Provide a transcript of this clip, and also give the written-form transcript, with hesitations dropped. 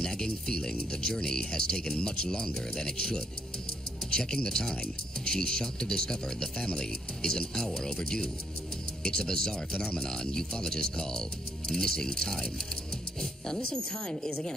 Nagging feeling the journey has taken much longer than it should. Checking the time, she's shocked to discover the family is an hour overdue. It's a bizarre phenomenon ufologists call missing time. Now, missing time is, again,